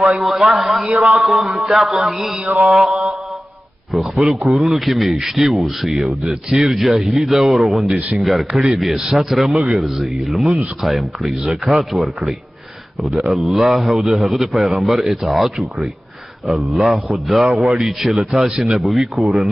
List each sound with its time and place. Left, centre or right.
0.0 s a man's voice: centre
1.0 s a sound: centre
2.9 s mantra: centre
3.9 s a man's voice: centre